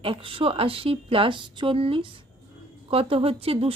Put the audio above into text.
180 plus 40 কত হচ্ছে?